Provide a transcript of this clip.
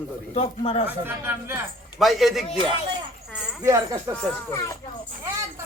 টক মারা। ভাই এদিক দিয়া বিয়ার কাজটা শেষ করে।